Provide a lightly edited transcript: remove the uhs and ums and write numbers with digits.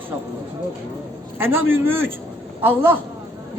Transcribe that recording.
Estağfurullah. En'am 23. Allah.